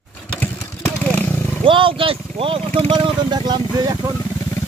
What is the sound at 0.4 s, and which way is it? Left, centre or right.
Vehicle, left.